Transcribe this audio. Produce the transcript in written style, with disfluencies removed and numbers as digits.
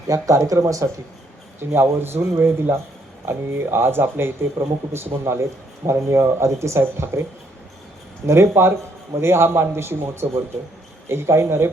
या कार्यक्रमासाठी ज्यांनी आवर्जून वेळ दिला आणि आज आपल्या इथे प्रमुख उपस्थित म्हणून आलेत माननीय आदित्य साहेब ठाकरे. नरे पार्कमध्ये हा माणदेशी महोत्सव भरतोय. एकेकाळी नरे.